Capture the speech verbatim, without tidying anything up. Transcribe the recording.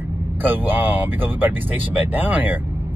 Cause um because we about to be stationed back down here.